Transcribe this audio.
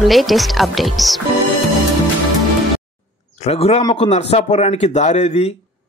Latest updates. రఘురామకు నర్సాపురానికి Daredi?